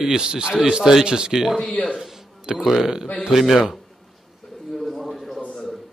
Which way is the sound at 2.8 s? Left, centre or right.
Centre.